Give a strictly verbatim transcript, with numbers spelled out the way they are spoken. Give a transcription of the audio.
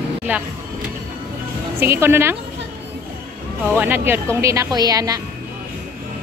Luck. Sige ko nang. Oh, ana gyud kung di na ko iyana.